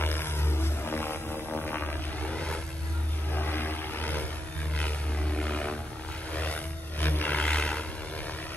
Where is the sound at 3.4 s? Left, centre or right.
Left; by 7.8 s centre.